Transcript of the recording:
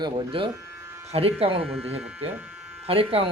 먼저 바리깡으로 먼저 해볼게요. 바리깡.